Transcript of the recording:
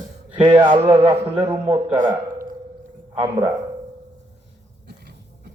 সে আল্লাহর রাসূলের উম্মত কারা? আমরা।